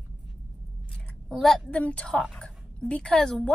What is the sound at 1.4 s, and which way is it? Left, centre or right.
Speech, centre.